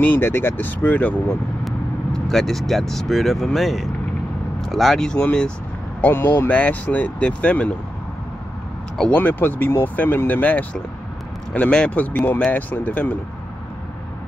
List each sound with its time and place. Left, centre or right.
0.0 s speech: left
2.1 s speech: centre
5.9 s speech: left
9.1 s speech: left